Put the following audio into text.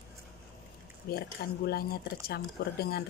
Biarkan gulanya tercampur dengan